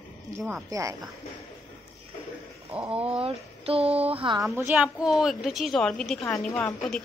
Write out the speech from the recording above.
ये वहाँ पे आएगा। और तो हाँ, मुझे आपको एक दो चीज़ और भी दिखानी, वो आपको।